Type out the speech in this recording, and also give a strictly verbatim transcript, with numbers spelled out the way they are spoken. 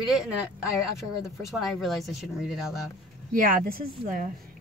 Read it, and then I, after I read the first one, I realized I shouldn't read it out loud. Yeah, this is the...